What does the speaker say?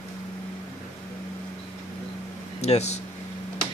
Yes.